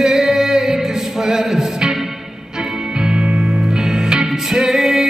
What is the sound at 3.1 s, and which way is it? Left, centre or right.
Music, right.